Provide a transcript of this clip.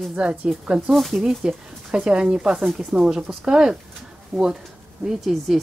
Вязать их в концовке, видите, хотя они пасынки снова же пускают. Вот, видите, здесь.